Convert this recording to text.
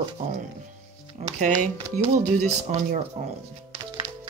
Own. Okay, you will do this on your own.